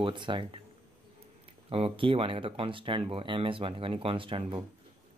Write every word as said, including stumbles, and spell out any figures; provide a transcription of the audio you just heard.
Both side. अब के भनेको त कन्सट्यान्ट भयो, एमएस भनेको नि कन्सट्यान्ट भयो।